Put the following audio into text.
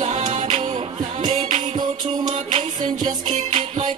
Maybe go to my place and just kick it like.